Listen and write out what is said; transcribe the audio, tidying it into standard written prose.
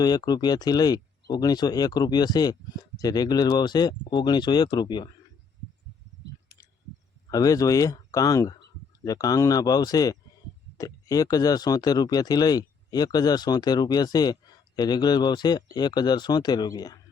1 રૂપિયાથી લઈ 1901 રૂપિયો છે, જે રેગ્યુલર ભાવ છે 1901 રૂપિયો. હવે જોઈએ કાંગ, જે કાંગના ભાવ છે તે 1076 રૂપિયાથી લઈ 1076 રૂપિયા છે, જે રેગ્યુલર ભાવ છે 1076 રૂપિયા.